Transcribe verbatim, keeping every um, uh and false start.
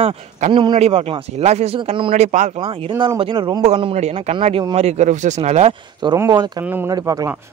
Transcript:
கண்ணு முன்னாடியே பார்க்கலாம். ஸோ எல்லா ஃபிஷஸுக்கும் கண்ணு முன்னாடியே பார்க்கலாம். இருந்தாலும் பார்த்தீங்கன்னா ரொம்ப கண்ணு முன்னாடி, ஏன்னா கண்ணாடி மாதிரி இருக்கிற ஃபிஷஸ்னால ஸோ ரொம்ப வந்து கண்ணு முன்னாடி பார்க்கலாம்.